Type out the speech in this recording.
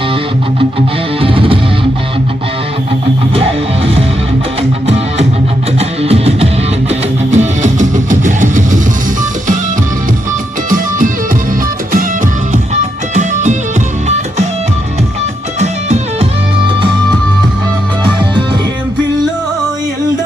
ఏం పిల్లో.